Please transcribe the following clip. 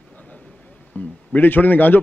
બીડી છોડીને ગાંજો.